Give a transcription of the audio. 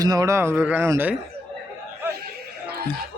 కూడా అవిగానే ఉన్నాయి.